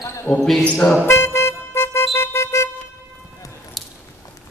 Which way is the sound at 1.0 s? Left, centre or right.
Left.